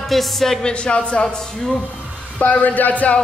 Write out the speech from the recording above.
This segment shouts out to Byron Datau.